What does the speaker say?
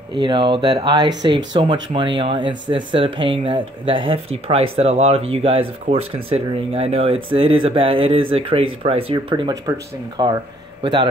You know, that I saved so much money on instead of paying that hefty price that a lot of you guys, of course, considering. I know it is a crazy price. You're pretty much purchasing a car without a